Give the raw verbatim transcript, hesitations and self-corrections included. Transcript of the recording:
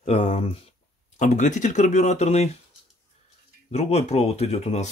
э, обогатитель карбюраторный. Другой провод идет у нас.